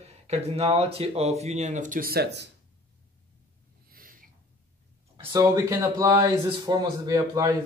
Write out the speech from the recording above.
cardinality of union of two sets. So we can apply this formulas that we applied.